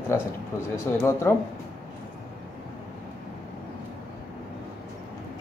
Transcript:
Tras el proceso del otro.